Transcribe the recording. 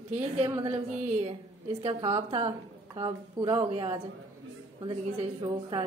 ठीक है, मतलब कि इसका ख्वाब था, ख्वाब पूरा हो गया आज। मतलब कि इसे शौक था।